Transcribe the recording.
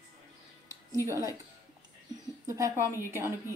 You got like the Pepperama you get on a